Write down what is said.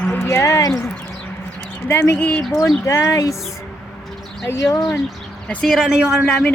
Ayan. Ang daming ibon, guys. Ayun. Nasira na yung ano namin.